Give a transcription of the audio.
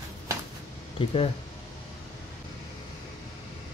ठीक है।